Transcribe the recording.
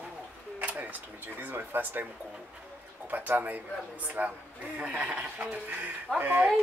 Nice to meet you. This is my first time kupatana hivi na Muislamu. Wako.